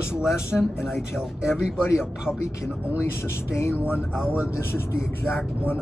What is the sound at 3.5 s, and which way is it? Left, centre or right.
Speech, left.